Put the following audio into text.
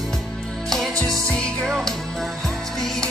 Can't you see, girl, my heart's beating?